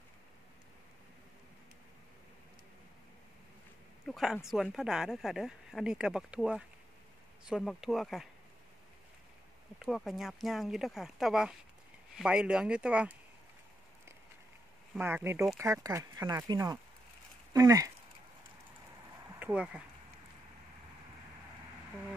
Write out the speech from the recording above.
อยู่ข้างสวนพะดาเด้อค่ะเด้อ อันนี้ก็บักถั่ว สวนบักถั่วค่ะ บักถั่วก็หยับย่างอยู่เด้อค่ะ แต่ว่าใบเหลืองอยู่ แต่ว่าหมากนี่ดกคักค่ะ ขนาดพี่น้อง นี่ไง บักถั่วค่ะ โอ้